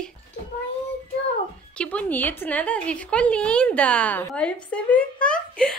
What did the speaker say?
Que bonito! Que bonito, né, Davi? Ficou linda! Olha pra você ver. Ai.